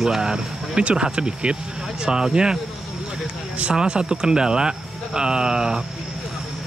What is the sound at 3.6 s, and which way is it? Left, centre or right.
Speech, centre.